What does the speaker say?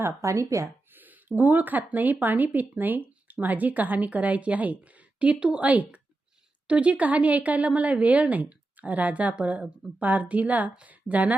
पाणी प्या. गूळ खात नाही, पाणी पित नाही. माझी कहाणी करायची आहे, ती तू ऐक. तुझी कहाणी ऐकायला मला वेळ नाही. राजा पारधीला जाणार.